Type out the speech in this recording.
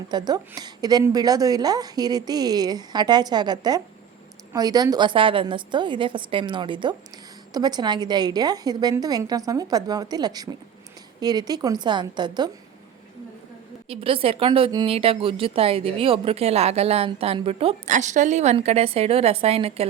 ಅಂಥದ್ದು. ಇದೇನು ಬೀಳೋದು ಇಲ್ಲ, ಈ ರೀತಿ ಅಟ್ಯಾಚ್ ಆಗತ್ತೆ. ಇದೊಂದು ಹೊಸದು ಅನ್ನಿಸ್ತು, ಇದೇ ಫಸ್ಟ್ ಟೈಮ್ ನೋಡಿದ್ದು. ತುಂಬ ಚೆನ್ನಾಗಿದೆ ಐಡಿಯಾ. ಇದು ಬಂದು ವೆಂಕಟರಮಣ ಸ್ವಾಮಿ, ಪದ್ಮಾವತಿ, ಲಕ್ಷ್ಮಿ ಈ ರೀತಿ ಕುಣ್ಸೋ ಅಂಥದ್ದು. ಇಬ್ಬರು ಸೇರ್ಕೊಂಡು ನೀಟಾಗಿ ಉಜ್ಜುತ್ತಾ ಇದ್ದೀವಿ, ಒಬ್ರ ಕೈಯಲ್ಲಿ ಆಗಲ್ಲ ಅಂತ ಅಂದ್ಬಿಟ್ಟು. ಅಷ್ಟರಲ್ಲಿ ಒಂದು ಕಡೆ ಸೈಡು ರಸಾಯನಕ್ಕೆಲ್ಲ.